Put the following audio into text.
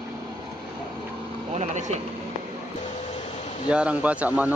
Iarangba ja·mano.